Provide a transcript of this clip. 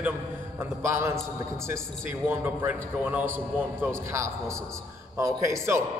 And the balance and the consistency warmed up, ready to go, and also warm up those calf muscles. Okay, so.